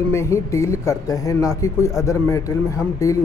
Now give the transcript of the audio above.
में ही डील करते हैं, ना कि कोई अदर मटेरियल में हम डील।